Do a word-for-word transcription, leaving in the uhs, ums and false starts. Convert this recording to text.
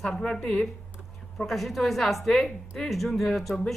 সার্কুলারটির প্রকাশিত হয়েছে আজকে তেইশ জুন দুই হাজার চব্বিশ।